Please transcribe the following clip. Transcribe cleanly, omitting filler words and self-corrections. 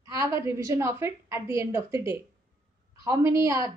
Have a revision of it at the end of the day. How many are